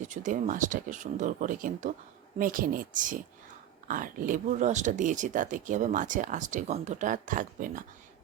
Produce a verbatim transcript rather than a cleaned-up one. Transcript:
কিছু দিয়ে আমি মাছটাকে সুন্দর করে কিন্তু মেখে নিচ্ছি। আর লেবুর রসটা দিয়েছি, তাতে কী হবে, মাছের আষ্টে গন্ধটা আর থাকবে না।